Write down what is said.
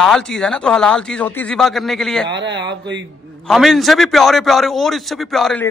हलाल चीज है ना, तो हलाल चीज होती है ज़िबा करने के लिए। यार है, आप कोई हम इनसे भी प्यारे प्यारे और इससे भी प्यारे ले।